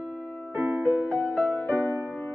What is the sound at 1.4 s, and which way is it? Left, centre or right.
Music, left.